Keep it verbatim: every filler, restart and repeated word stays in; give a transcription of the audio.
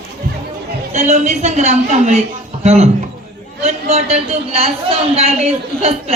Salomi Sangram Kamble. का ना? One bottle, two glass, Saundal first.